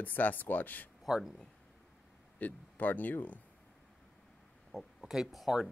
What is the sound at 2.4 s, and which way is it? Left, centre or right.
Speech, left.